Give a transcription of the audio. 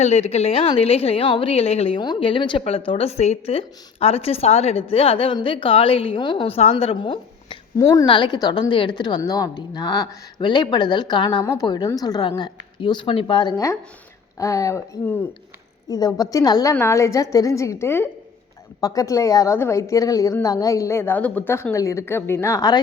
இருக்கு இல்லையா, அந்த இலைகளையும் அவுரி இலைகளையும் எலுமிச்சை பழத்தோடு சேர்த்து அரைச்சி சாறு எடுத்து அதை வந்து காலையிலையும் சாயந்தரமும் 3 நாளைக்கு தொடர்ந்து எடுத்துகிட்டு வந்தோம் அப்படின்னா வெள்ளைப்படுதல் காணாமல் போயிடும்னு சொல்கிறாங்க. யூஸ் பண்ணி பாருங்கள். இதை பற்றி நல்ல நாலேஜாக தெரிஞ்சுக்கிட்டு பக்கத்தில் யாராவது வைத்தியர்கள் இருந்தாங்க, இல்லை ஏதாவது புத்தகங்கள் இருக்குது அப்படின்னா ஆராய்ச்சி.